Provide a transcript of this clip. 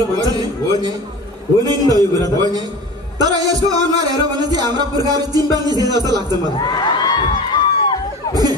भन्छन् नि। हो नि। हो नि त यो कुरा त। हो नि। तर यसको अनुहार हेऱ्यो भने चाहिँ हाम्रा पुर्खाहरू चिम्पान्जी थिए जस्तो लाग्छ मलाई।